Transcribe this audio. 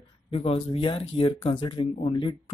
Because we are here considering only